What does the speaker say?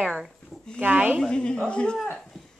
Guy. Oh, look at that.